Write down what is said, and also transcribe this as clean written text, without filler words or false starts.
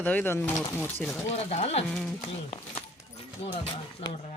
ಅದಾವ, ಇದೊಂದು ಮೂರು ಮೂರು ಸೀರೆ ಅದಾವ. ಮೂರು ಅದಾವಲ್ಲ? ಮೂರು ಅದಾವ ನೋಡ್ರಿ.